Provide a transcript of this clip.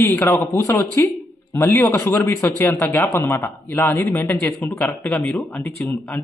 ఇక్కడ ఒక పూసలు వచ్చి మళ్ళీ ఒక షుగర్ బీట్స్ వచ్చేంత గ్యాప్ అన్నమాట. ఇలా అనేది మెయింటైన్ చేసుకుంటూ కరెక్ట్గా మీరు